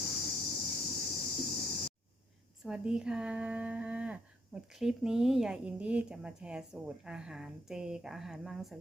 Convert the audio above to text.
สวัสดีค่ะหมดคลิปนี้ยายอินดี้จะมาแชร์สูตรอาหารเจกับอาหารมังส